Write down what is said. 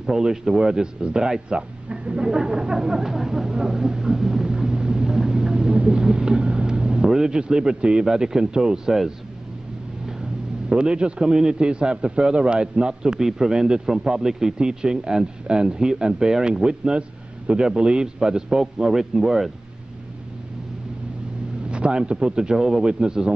Polish, the word is zdrajca. Religious liberty, Vatican II says, religious communities have the further right not to be prevented from publicly teaching and bearing witness to their beliefs by the spoken or written word. It's time to put the Jehovah's Witnesses on